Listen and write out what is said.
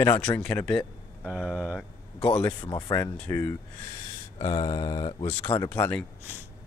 Been out drinking a bit. Got a lift from my friend who was kind of planning.